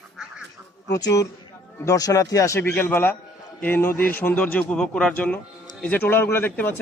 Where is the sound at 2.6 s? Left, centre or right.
Left.